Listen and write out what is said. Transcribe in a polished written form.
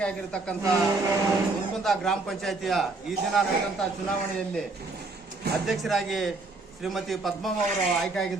ಆಗಿರ್ತಕ್ಕಂಥ ಮುನ್ಕುಂದ ಗ್ರಾಮ ಪಂಚಾಯಿತಿಯ ಈ ದಿನ ನಡೆದಂಥ ಚುನಾವಣೆಯಲ್ಲಿ ಅಧ್ಯಕ್ಷರಾಗಿ ಶ್ರೀಮತಿ ಪದ್ಮಮ್ಮ ಅವರು ಆಯ್ಕೆಯಾಗಿದ್ದಾರೆ.